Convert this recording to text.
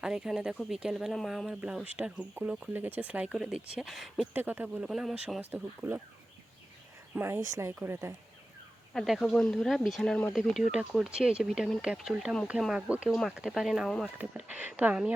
আর এখানে দেখো বিকেলবেলা মা আমার ব্লাউজটার হুকগুলো খুলে গেছে, সেলাই করে দিচ্ছে। মিথ্যে কথা বলবো না, আমার সমস্ত হুকগুলো মাই সেলাই করে দেয়। আর দেখো বন্ধুরা, বিছানার মধ্যে ভিডিওটা করছি। এই যে ভিটামিন ক্যাপসুলটা মুখে মাখবো, কেউ মাখতে পারে নাও মাখতে পারে, তো আমি।